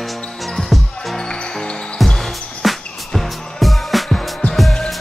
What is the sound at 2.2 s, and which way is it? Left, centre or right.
Music, centre.